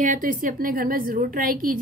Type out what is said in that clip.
है तो इसे अपने घर में ज़रूर ट्राई कीजिए।